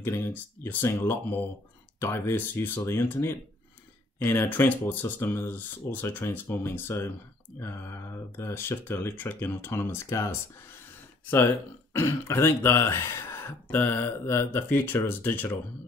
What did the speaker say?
You're seeing a lot more diverse use of the internet, and our transport system is also transforming. So the shift to electric and autonomous cars. So I think the future is digital.